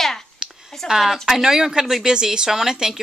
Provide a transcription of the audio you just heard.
I know you're incredibly busy, so I want to thank you.